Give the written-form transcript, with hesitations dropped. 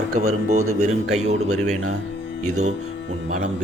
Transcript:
பார்க்க வரும்போது வெறும் கையோடு வருவேனா? இதோ உன் மனம்.